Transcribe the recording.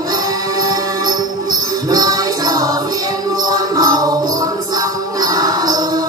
Nơi chợ phiên muôn màu muôn sắc.